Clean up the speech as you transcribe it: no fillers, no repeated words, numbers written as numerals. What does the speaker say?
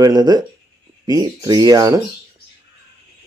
വരുന്നത് P3 ആണ്.